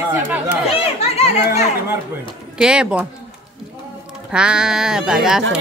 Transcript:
¿Qué, vos? Ah, bagazo.